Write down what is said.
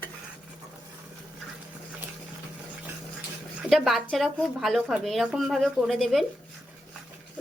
এটা বাচ্চারা খুব ভালো খাবে, এরকমভাবে করে দেবেন।